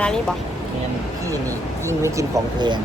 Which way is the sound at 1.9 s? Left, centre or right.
Centre.